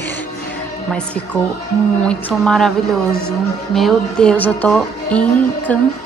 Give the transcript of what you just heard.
Mas ficou muito maravilhoso. Meu Deus, eu tô encantada.